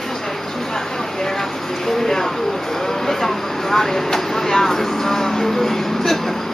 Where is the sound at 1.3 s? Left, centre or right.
Centre.